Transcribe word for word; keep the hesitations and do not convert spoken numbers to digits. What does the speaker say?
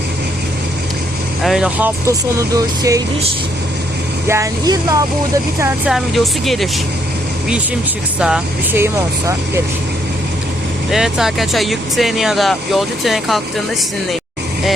Yani hafta sonudur şeydir. Yani illa burada bir tane tren videosu gelir. Bir işim çıksa, bir şeyim olsa gelir. Evet arkadaşlar, yük treni ya da yolcu treni kalktığında sizinleyim.